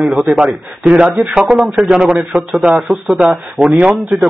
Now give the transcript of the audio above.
হতে পারে। তিনি রাজ্যের সকল অংশের জনগণের স্বচ্ছতা, সুস্থতা ও নিয়ন্ত্রিত।